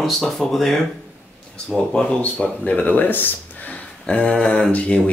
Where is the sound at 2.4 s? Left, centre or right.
Left.